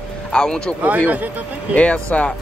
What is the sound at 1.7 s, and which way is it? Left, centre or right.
Speech, left.